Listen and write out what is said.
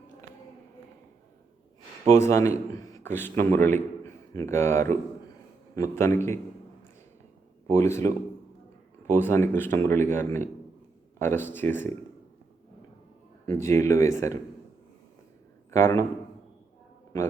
పోసాని కృష్ణమురళి గారు. మొత్తానికి పోలీసులు పోసాని కృష్ణమురళి గారిని అరెస్ట్ చేసి జైల్లో వేశారు. కారణం.